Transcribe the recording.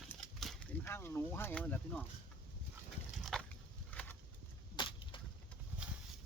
เป็นห้างหนูห้างอย่างนั้นแหละพี่น้อง